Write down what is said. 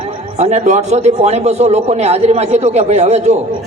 અને 150થી 175 લોકોની હાજરીમાં કીધું કે ભાઈ હવે જો.